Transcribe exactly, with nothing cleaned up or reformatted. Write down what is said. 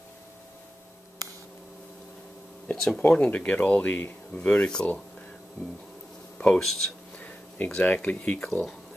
It's important to get all the vertical posts exactly equal.